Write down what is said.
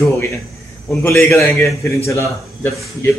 हो गए हैं, उनको लेकर आएंगे। फिर इंशाल्लाह जब ये।